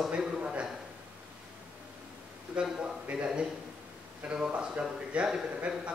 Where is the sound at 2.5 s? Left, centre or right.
Centre.